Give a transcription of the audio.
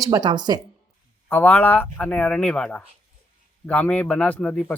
બતાવશે. અવાડા અને અરણીવાડા ગામે બનાસ નદી.